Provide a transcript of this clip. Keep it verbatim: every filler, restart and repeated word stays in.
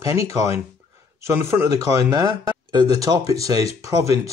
Penny coin. So on the front of the coin there, at the top it says Province.